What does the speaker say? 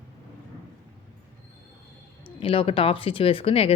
ఇలా ఒక top stitch వేసుకుని.